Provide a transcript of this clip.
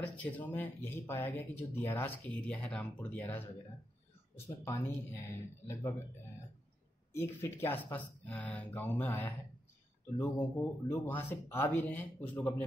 क्षेत्रों में यही पाया गया कि जो दियाराज के एरिया है, रामपुर दियाराज वगैरह, उसमें पानी लगभग 1 फीट के आसपास गांव में आया है। तो लोग वहाँ से आ भी रहे हैं, कुछ लोग अपने।